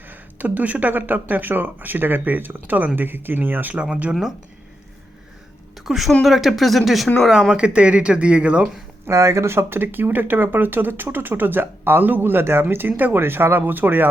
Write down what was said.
তো 200 টাকারটা আপনি 180 টাকায় পেয়ে যাবেন। চলেন দেখি কী নিয়ে আসলো আমার জন্য। তো খুব সুন্দর একটা প্রেজেন্টেশন ওরা আমাকে তেহারিটা দিয়ে গেল। এখানে সবচেয়ে কিউট একটা ব্যাপার হচ্ছে ওদের ছোটো ছোটো যে আলুগুলো দেয়, আমি চিন্তা করি সারা বছর এই